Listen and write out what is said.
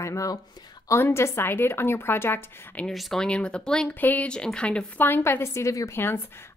Undecided on your project and you're just going in with a blank page and kind of flying by the seat of your pants,